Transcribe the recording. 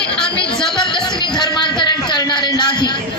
आम्ही जबरदस्तीने धर्मांतरण करणारे नाही.